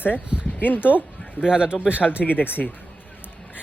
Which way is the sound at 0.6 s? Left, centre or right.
Left.